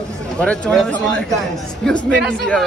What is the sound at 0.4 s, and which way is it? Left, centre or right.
A man's voice, centre.